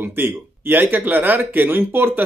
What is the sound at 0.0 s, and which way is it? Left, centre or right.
Speech, right.